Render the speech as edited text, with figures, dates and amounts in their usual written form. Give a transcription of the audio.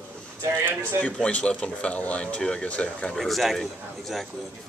A few points left on the foul line too. I guess that kind of hurt today. Exactly.